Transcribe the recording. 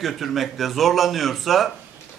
Götürmekte zorlanıyorsa.